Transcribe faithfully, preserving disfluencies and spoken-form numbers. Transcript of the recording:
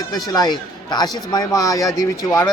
प्रयत्नशील आहे. तर अशीच महिमा या देवीची वाढ.